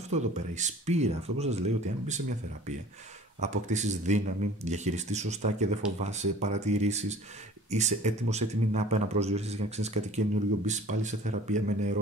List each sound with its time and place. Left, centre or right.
0.1 s a man's voice: centre
3.3 s a man's voice: centre